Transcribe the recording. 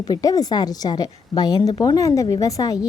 கூப்பிட்டு விசாரிச்சாரு. பயந்து போன அந்த விவசாயி.